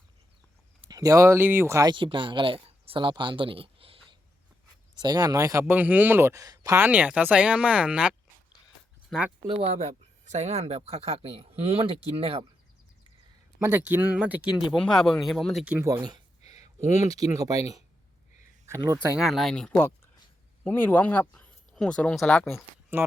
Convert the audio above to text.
เดี๋ยวรีวิวขายคลิปหน้าก็ได้สำหรับผานตัวนี้ ใช้งานน้อยครับ เบิ่งหูมันโลด ผานเนี่ย ถ้าใช้งานมาหนักหนักหรือว่าแบบใช้งานแบบคักๆนี่ หูมันจะกินนะครับ มันจะกินที่ผมพาเบิ่งนี่ เห็นบ่ มันจะกินพวกนี้ หูมันจะกินเข้าไปนี่ คันรถใช้งานหลายนี่ พวกบ่มีหลวมครับ หูสลงสลักนี่ น็อต